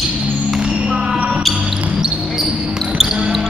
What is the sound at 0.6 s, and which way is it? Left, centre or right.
Music, right.